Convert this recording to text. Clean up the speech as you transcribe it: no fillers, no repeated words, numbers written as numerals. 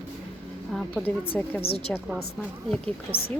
Подивіться, яке взуття класне, які кросівки.